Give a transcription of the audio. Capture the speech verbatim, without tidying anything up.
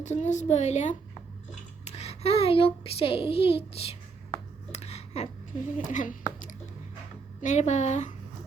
Böyle? Ha, yok bir şey hiç. Ha, Merhaba.